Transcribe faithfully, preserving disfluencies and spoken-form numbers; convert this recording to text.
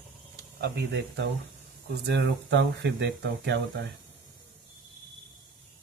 अभी देखता हूँ, कुछ देर रुकता हूँ, फिर देखता हूँ क्या होता है।